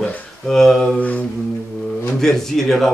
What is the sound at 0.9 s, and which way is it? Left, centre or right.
Mantra, left.